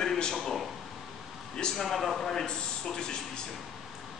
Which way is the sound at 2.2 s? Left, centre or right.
Centre.